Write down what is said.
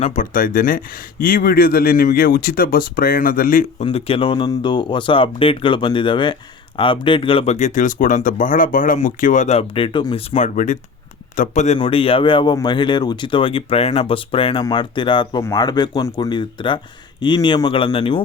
ಪಡ್ತಾ ಇದ್ದೇನೆ. ಈ ವಿಡಿಯೋದಲ್ಲಿ ನಿಮಗೆ ಉಚಿತ ಬಸ್ ಪ್ರಯಾಣದಲ್ಲಿ ಕೆಲವೊಂದೊಂದು ಹೊಸ ಅಪ್ಡೇಟ್ಗಳು ಬಂದಿದ್ದಾವೆ. ಆ ಅಪ್ಡೇಟ್ಗಳ ಬಗ್ಗೆ ತಿಳಿಸ್ಕೊಡೋಂಥ ಬಹಳ ಬಹಳ ಮುಖ್ಯವಾದ ಅಪ್ಡೇಟು, ಮಿಸ್ ಮಾಡಬೇಡಿ, ತಪ್ಪದೆ ನೋಡಿ. ಯಾವ್ಯಾವ ಮಹಿಳೆಯರು ಉಚಿತವಾಗಿ ಬಸ್ ಪ್ರಯಾಣ ಮಾಡ್ತೀರಾ ಅಥವಾ ಮಾಡಬೇಕು ಅಂದ್ಕೊಂಡಿರ್ತೀರಾ, ಈ ನಿಯಮಗಳನ್ನು ನೀವು.